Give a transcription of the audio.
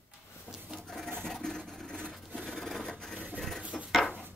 (no speech)